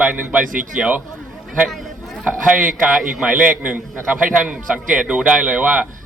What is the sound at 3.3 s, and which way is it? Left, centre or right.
Speech, right.